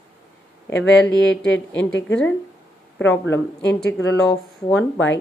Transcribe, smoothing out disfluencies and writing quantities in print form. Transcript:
Evaluated integral problem, integral of 1 by